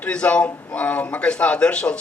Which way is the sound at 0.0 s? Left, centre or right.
Centre.